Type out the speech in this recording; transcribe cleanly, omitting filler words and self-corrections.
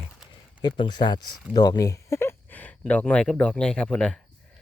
เห็ดเผิ้งสาดดอกนี่ ดอกน้อยกับดอกใหญ่ครับพุ่นน่ะ